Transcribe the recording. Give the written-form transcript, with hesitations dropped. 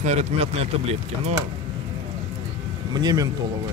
Говорят, мятные таблетки, но мне ментоловые.